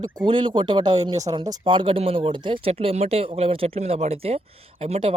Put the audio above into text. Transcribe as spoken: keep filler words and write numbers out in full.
కూలీలు కొట్టేట ఏం చేస్తారంటే స్పాట్ గడ్డి మందు కొడితే చెట్లు ఎమ్మటే ఒకవేళ చెట్ల మీద పడితే ఎమ్మటే.